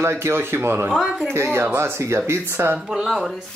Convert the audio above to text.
Και όχι μόνο. Και για βάση, για πίτσα. Πολλά ώρες.